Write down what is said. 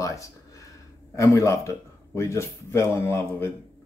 Place. And we loved it. We just fell in love with it.